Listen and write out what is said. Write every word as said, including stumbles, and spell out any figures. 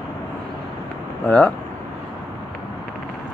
Voilà.